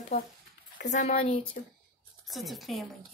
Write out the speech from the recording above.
Because I'm on YouTube. So it's a family.